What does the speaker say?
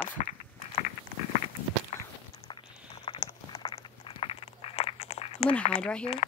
I'm gonna hide right here.